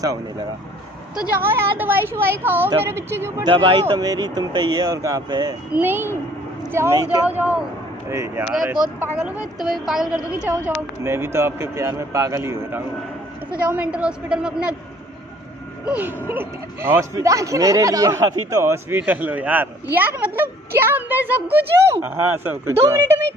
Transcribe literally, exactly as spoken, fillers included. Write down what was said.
होने लगा। तो जाओ यार, दवाई शवाई खाओ, मेरे बच्चे के ऊपर। दवाई तो मेरी तुम पे ही है और कहाँ पे है? नहीं, जाओ नहीं जाओ जाओ। अरे यार मैं बहुत पागल हूँ, मैं तुम्हें पागल कर दूंगी। जाओ जाओ। मैं भी तो आपके प्यार में पागल ही हो रहा हूँ। तो जाओ मेंटल हॉस्पिटल में अपना हॉस्पिटल, मेरे लिए आप ही तो हॉस्पिटल हो यार। यार मतलब क्या मैं सब कुछ हूँ? हाँ सब कुछ। दो मिनट में।